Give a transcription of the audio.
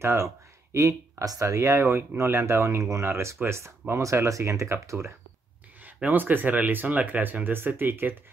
Y hasta día de hoy no le han dado ninguna respuesta. Vamos a ver la siguiente captura. Vemos que se realizó la creación de este ticket.